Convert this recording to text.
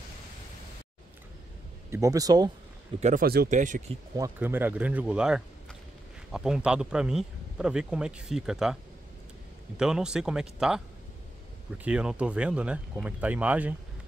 E bom, pessoal, eu quero fazer o teste aqui com a câmera grande angular apontado pra mim, pra ver como é que fica, tá? Então eu não sei como é que tá, porque eu não tô vendo, né, como é que tá a imagem.